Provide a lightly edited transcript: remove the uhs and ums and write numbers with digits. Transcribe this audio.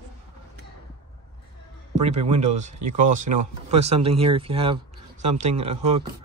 Pretty big windows. You can also, you know, put something here if you have something, a hook.